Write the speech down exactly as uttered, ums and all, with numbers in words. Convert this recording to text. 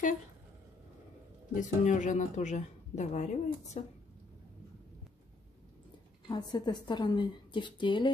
Здесь у меня уже она тоже доваривается. А с этой стороны тефтели.